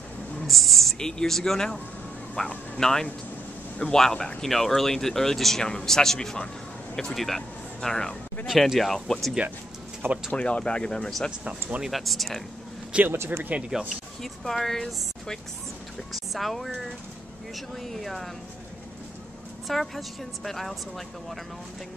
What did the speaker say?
8 years ago now? Wow. 9? A while back, you know, early Disney Channel movies. That should be fun if we do that. I don't know. Candy aisle, what to get? How about a $20 bag of M&M's? That's not 20, that's 10. Caitlin, what's your favorite candy? Go. Heath bars, Twix, Twix. Sour, usually Sour Patch Kids, but I also like the watermelon thing.